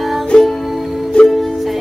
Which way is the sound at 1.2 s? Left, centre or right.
Centre.